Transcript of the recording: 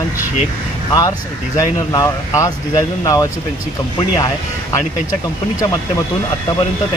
Shaikh, hours designer नावाचं त्यांची company आहे आणि त्यांच्या कंपनीच्या माध्यमातून आत्तापर्यंत.